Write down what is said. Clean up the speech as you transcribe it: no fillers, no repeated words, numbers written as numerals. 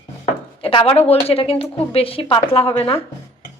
এটা আবারও বলছি, এটা কিন্তু খুব বেশি পাতলা হবে না।